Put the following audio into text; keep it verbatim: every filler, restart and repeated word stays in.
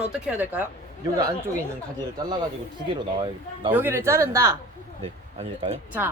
어떻게 해야 될까요? 여기 안쪽에 있는 가지를 잘라가지고 두 개로 나와야 나오게 여기를 해줘야 자른다. 네, 아닐까요? 자.